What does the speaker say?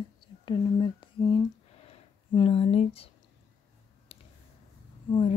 Chapter number 3, knowledge. और।